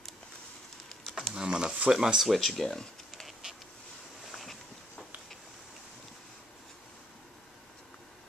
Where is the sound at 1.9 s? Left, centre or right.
Centre.